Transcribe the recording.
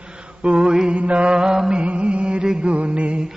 ওই নামের গুণে।